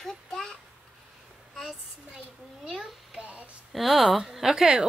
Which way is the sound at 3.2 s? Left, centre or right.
Right.